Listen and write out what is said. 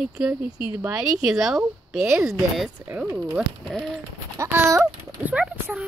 My goodness, he's minding his own business. Oh. Uh-oh. It's rabbit time.